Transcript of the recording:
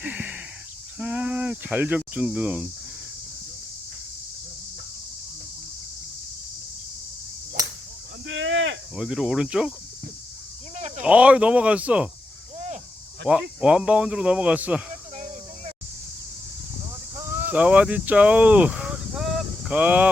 아, 잘 적준 놈. 안 돼! 어디로, 오른쪽? 아, 넘어갔어. 원바운드로 넘어갔어. สวัสดีเจ้า 가.